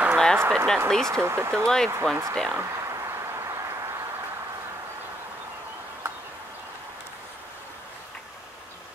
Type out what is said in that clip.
And last but not least, he'll put the live ones down.